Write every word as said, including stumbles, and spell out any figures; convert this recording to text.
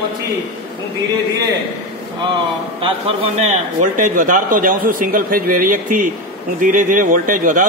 પછી હું ધીરે ધીરે ટ્રાન્સફોર્મરને વોલ્ટેજ વધારતો જાઉં છું. સિંગલ ફેઝ વેરિએકથી હું ધીરે ધીરે વોલ્ટેજ વધારું.